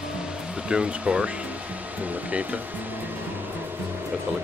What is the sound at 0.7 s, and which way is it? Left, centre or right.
Speech, right.